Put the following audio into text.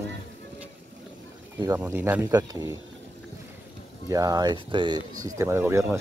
Digamos, dinámica que ya este sistema de gobierno.